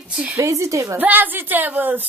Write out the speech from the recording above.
Vegetable. Vegetables.